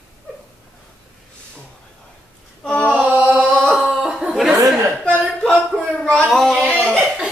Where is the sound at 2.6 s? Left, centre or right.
Centre.